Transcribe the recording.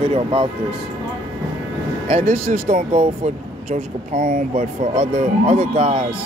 Video about this. And this just don't go for Joseph Capone, but for other guys.